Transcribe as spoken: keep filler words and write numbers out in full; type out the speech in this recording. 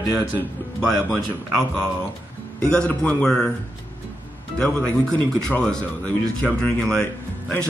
Idea to buy a bunch of alcohol. It got to the point where that was like we couldn't even control ourselves. Like we just kept drinking. Like let me show